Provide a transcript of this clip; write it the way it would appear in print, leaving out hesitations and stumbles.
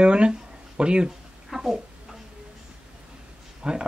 What do you... Apple. Why?